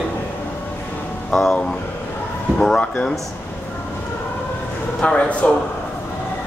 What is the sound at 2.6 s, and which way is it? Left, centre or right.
Speech, centre.